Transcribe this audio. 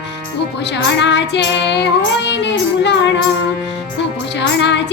कुपोषणाचे होई निर्मूलन, कुपोषणाचे.